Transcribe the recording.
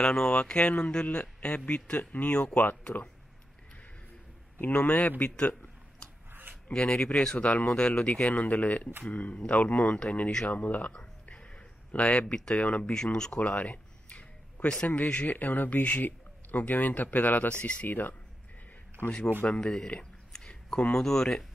La nuova Cannondale Habit Neo 4. Il nome Habit viene ripreso dal modello di Cannondale, da All Mountain, diciamo, da la Habit, che è una bici muscolare. Questa invece è una bici ovviamente a pedalata assistita, come si può ben vedere, con motore.